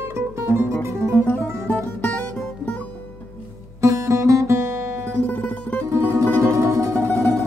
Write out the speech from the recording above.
(no speech)